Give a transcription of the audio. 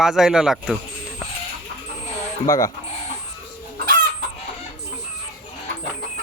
पाजायला लागतं. बघा.